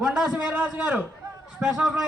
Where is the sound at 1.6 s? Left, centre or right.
Centre.